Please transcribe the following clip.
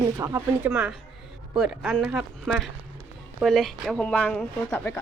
12ครับวันนี้จะมาเปิดอันนะครับ มา เปิดเลย เดี๋ยวผมวางโทรศัพท์ไว้ก่อน